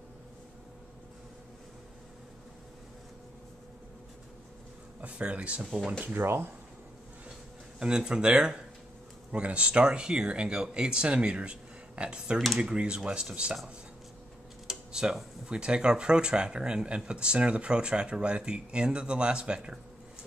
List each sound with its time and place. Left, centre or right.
5.0 s speech: right
6.1 s speech: right
7.8 s speech: centre
14.7 s a sound: centre
15.4 s speech: centre